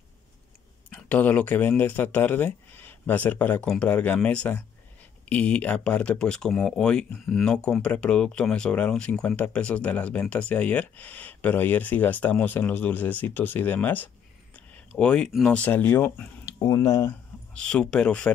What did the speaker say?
Todo lo que vende esta tarde va a ser para comprar Gamesa. Y aparte, pues como hoy no compré producto, me sobraron 50 pesos de las ventas de ayer. Pero ayer sí gastamos en los dulcecitos y demás. Hoy nos salió una super oferta.